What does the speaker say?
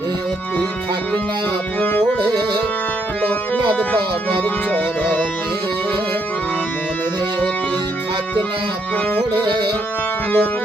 ও তুই থাক না পড়ে লোকনাথ বাবার চরণে, মন রে ও তুই থাক না পড়ে।